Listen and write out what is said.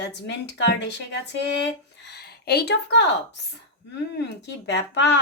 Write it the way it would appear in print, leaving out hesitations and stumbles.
Judgement card এসে গেছে, 8 of cups. কি ব্যাপার?